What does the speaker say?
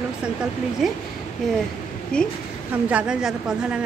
लोग संकल्प लीजिए कि हम ज़्यादा से ज़्यादा पौधा लगाएं।